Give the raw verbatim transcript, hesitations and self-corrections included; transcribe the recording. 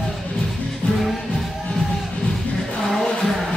Three, and all down.